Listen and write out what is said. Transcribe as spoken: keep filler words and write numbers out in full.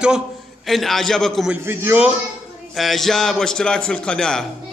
إن أعجبكم الفيديو إعجاب واشتراك في القناة.